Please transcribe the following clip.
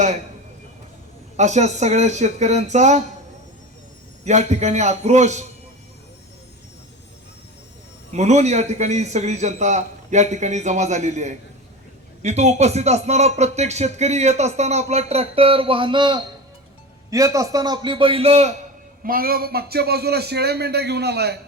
आहे. अशा सगळ्या शेतकऱ्यांचा या ठिकाणी आक्रोश म्हणून या ठिकाणी सगळी जनता या ठिकाणी जमा झालेली आहे. इथं उपस्थित असणारा प्रत्येक शेतकरी येत असताना आपला ट्रॅक्टर, वाहनं, येत असताना आपली बैल, मागच्या बाजूला शेळ्या मेंढ्या घेऊन आलाय.